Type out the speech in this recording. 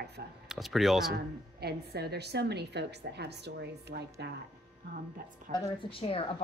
That's pretty awesome. And so there's so many folks that have stories like that. That's part. Whether it's a chair, a